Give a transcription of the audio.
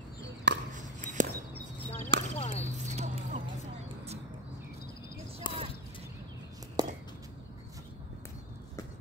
9-9-1. Oh, sorry. Good shot.